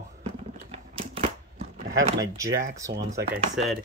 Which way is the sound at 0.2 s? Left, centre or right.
Right.